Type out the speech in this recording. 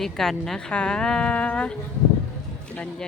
ด้วยกันนะคะ บรรยา